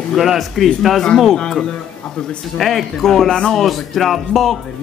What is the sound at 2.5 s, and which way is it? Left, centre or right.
A man's voice, centre.